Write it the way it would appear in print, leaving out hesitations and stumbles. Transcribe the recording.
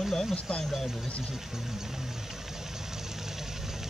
Mølla er noe stein der hvis ikke.